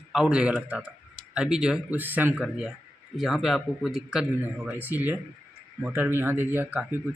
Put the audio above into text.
Out जगह लगता था, अभी जो है कुछ सेम कर दिया है, यहाँ पे आपको कोई दिक्कत भी नहीं होगा, इसीलिए मोटर भी यहाँ दे दिया। काफ़ी कुछ।